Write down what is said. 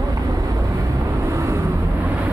(no speech)